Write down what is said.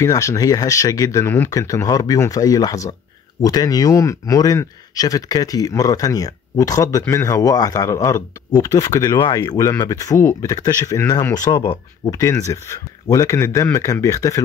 عشان هي هشة جدا وممكن تنهار بيهم في أي لحظة. وتاني يوم مورين شافت كاتي مرة تانية واتخضت منها ووقعت على الأرض وبتفقد الوعي، ولما بتفوق بتكتشف إنها مصابة وبتنزف، ولكن الدم كان بيختفي.